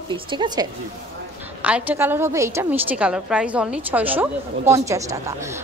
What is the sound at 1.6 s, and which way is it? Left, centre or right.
A woman's voice, centre.